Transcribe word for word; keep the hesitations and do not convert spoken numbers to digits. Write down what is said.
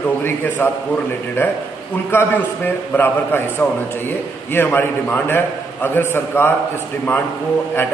डोगरी के साथ को रिलेटेड है, उनका भी उसमें बराबर का हिस्सा होना चाहिए। ये हमारी डिमांड है। अगर सरकार इस डिमांड को एट।